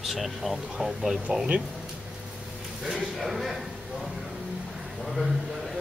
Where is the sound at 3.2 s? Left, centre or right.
Centre.